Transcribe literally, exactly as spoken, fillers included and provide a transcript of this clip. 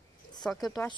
Só que eu tô achando